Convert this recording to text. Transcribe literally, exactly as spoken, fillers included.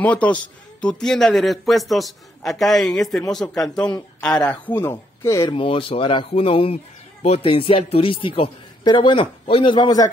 Motos, tu tienda de repuestos acá en este hermoso cantón Arajuno. Qué hermoso, Arajuno, un potencial turístico. Pero bueno, hoy nos vamos a